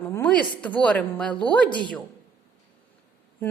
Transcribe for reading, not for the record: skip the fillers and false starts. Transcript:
Ми створимо мелодію.